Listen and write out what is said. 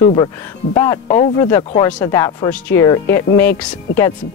Tuber. But over the course of that first year, it gets